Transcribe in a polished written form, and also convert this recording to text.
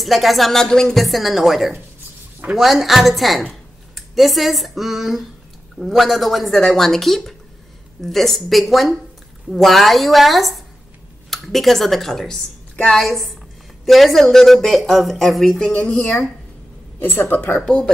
Like I said, I'm not doing this in an order. 1 out of 10. This is one of the ones that I want to keep. This big one. Why, you ask? Because of the colors. Guys, there's a little bit of everything in here, except for purple. But